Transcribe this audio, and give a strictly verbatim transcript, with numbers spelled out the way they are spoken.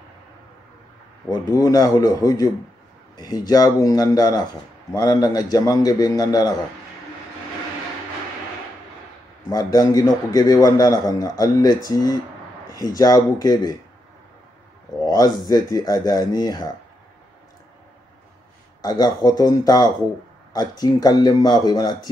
Wa dunahu lhujub, hijabu ngandana xa, mana ndanga jamange be ngandana xa, ma dangi noqu gebe wandana xa nga, allati hijabu kebe, ghazzati adaniha, a ga xotontaxu, a tinkallen maxu, mana.